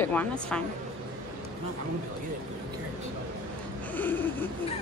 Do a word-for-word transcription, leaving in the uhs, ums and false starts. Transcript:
Big one, that's fine. No, I'm gonna be able to eat it. Who cares?